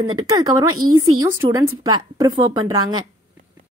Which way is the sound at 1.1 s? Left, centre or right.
Centre.